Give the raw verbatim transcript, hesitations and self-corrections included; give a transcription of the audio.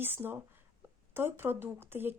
Дійсно, той продукт, який